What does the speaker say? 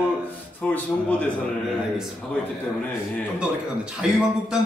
서울시 홍보대사를 네, 알겠습니다. 하고 있기 때문에 예. 좀 더 어렵게 갑니다. 자유한국당.